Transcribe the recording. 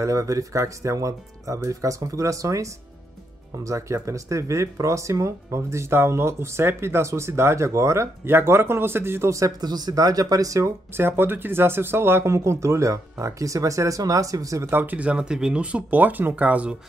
Ele vai verificar que se tem alguma, a verificar as configurações. Vamos aqui apenas TV, próximo. Vamos digitar o CEP da sua cidade agora. E agora, quando você digitou o CEP da sua cidade, apareceu. Você já pode utilizar seu celular como controle, ó. Aqui você vai selecionar se você está utilizando a TV no suporte, no caso.